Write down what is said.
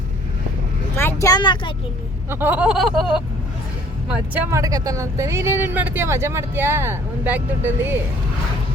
ಮಜಾ ಮಾಡ್ಕೊತೀನಿ. ಮಜಾ ಮಾಡ್ಕತಾನಂತೆ. ನೀನೇನೇನು ಮಾಡ್ತೀಯ? ಮಜಾ ಮಾಡ್ತೀಯಾ ಒಂದು ಬ್ಯಾಗ್ ದುಡ್ಡಲ್ಲಿ?